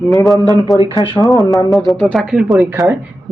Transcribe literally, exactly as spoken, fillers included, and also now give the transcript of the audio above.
নিবন্ধন পরীক্ষা সহ অন্যান্য যত চাকরির পরীক্ষায়।